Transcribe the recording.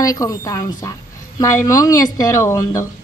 De Constanza, Maimón y Estero Hondo.